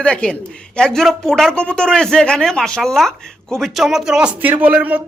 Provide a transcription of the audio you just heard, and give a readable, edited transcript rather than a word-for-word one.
দেখেন একজোড়া পোটার কবুতর রয়েছে এখানে, মাশাআল্লাহ খুবই চমৎকার অস্থির বলের মধ্যে।